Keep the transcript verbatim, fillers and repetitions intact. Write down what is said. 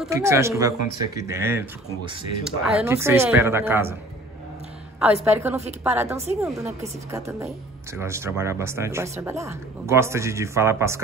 O que, que você acha que vai acontecer aqui dentro com você? O que, que você Ah, eu não sei ainda. espera Da casa? Ah, eu espero que eu não fique parada um segundo, né? Porque se ficar também. Você gosta de trabalhar bastante? Eu gosto de trabalhar. Gosta de, de falar pras